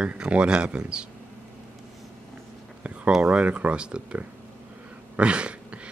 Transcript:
And what happens? I crawl right across the bear. Right?